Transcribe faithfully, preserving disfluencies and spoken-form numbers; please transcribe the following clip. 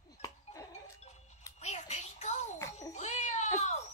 Where could he go? Leo!